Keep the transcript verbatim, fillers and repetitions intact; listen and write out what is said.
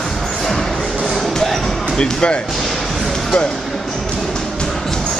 He's back. He's back.